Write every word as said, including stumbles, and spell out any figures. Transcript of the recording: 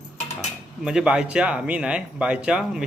हा, म्हणजे बायच्या, आम्ही नाही, बायच्या.